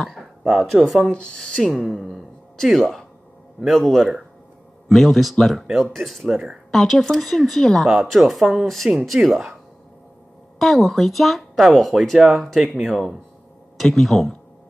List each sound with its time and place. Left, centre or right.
0.0 s speech: centre
1.1 s speech: centre
1.9 s speech: centre
10.6 s speech: centre